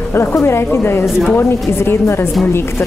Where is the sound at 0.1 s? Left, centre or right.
Left.